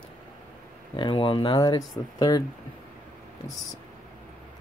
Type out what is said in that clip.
And well, now that it's the third, it's